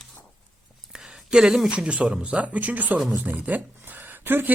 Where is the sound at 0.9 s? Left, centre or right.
Right.